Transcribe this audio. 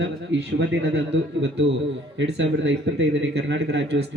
ಈ ಶುಭ ದಿನದಂದು ಇವತ್ತು 2025ನೇ ಕರ್ನಾಟಕ ರಾಜ್ಯೋತ್ಸವ.